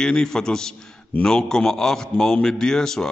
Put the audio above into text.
Nie, vat ons 0,8 maal met D, so.